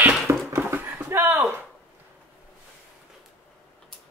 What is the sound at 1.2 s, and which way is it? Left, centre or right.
Speech, right.